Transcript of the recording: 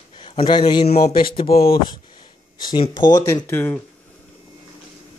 I'm trying to eat more vegetables. It's important to.